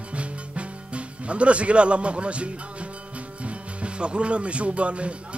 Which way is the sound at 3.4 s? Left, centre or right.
Right.